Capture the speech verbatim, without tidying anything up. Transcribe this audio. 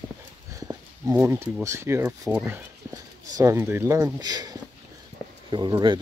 Monty was here for Sunday lunch. He already